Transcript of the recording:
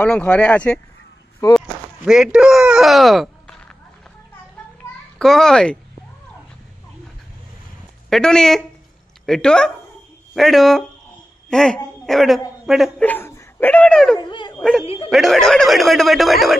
ভাবলাম ঘরে আছে। ও বেটু কই? বেটু নিয়ে বেটু বেটু, হ্যাঁ বেটু বেটু বেটু বেটু বেটু বেটু বেটু বেটু বেটু বেটু বেটু।